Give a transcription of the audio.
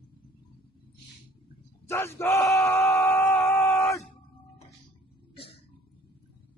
Just guard!